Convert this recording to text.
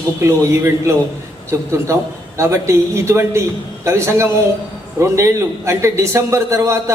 బుక్లో ఈవెంట్లో చెప్తుంటాం. కాబట్టి ఇటువంటి కవి సంగమం 2 ఏళ్ళు అంటే డిసెంబర్ తర్వాత.